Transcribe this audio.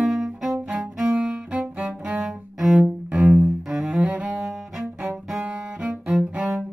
(no speech)